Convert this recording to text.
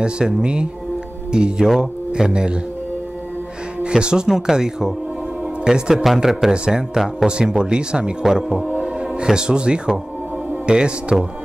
En mí y yo en él. Jesús nunca dijo: este pan representa o simboliza mi cuerpo. Jesús dijo: esto